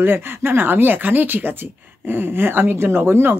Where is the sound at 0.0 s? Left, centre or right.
Right.